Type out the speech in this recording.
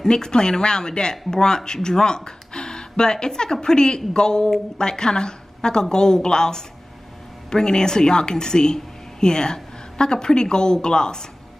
NYX playing around with that Brunch Drunk. But it's like a pretty gold, like kind of like a gold gloss. Bring it in so y'all can see. Yeah, like a pretty gold gloss.